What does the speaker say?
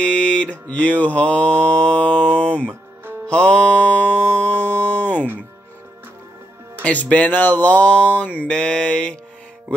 You home, home. It's been a long day.